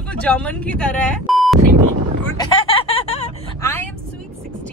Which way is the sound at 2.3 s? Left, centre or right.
Centre.